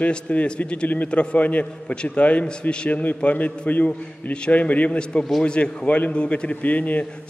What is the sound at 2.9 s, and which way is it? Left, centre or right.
A man's voice, left.